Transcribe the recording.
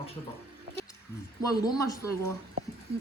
와, 이거 너무 맛있어, 이거.